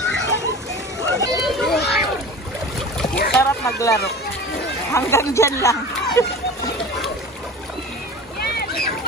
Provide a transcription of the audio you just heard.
Sarap maglaro. Hanggang dyan lang.